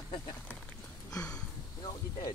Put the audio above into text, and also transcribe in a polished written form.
You know what you did?